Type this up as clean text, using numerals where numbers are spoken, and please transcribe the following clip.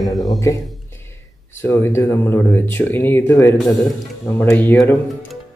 Okay, so ഇത് നമ്മളിവിടെ വെച്ചു. ഇനി ഇത് വരുന്നത് നമ്മുടെ ഇയറും.